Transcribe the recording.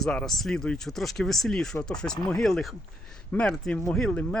Зараз слідуючу, трошки веселішу, а то щось могили, мертві могили, мертві.